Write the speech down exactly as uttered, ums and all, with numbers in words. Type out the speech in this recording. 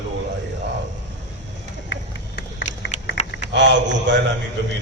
लोळ आहे आग. आग ओकायला मी कमी.